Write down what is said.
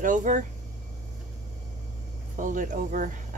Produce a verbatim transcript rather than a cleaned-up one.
Over, fold it over.